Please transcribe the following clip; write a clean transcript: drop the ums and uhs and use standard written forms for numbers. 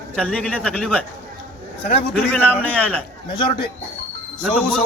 चलने के लिए तकलीफ है, फिर भी नाम नहीं आया है। मेजॉरिटी। नहीं तो।